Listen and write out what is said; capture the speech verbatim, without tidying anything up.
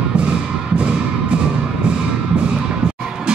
(no speech)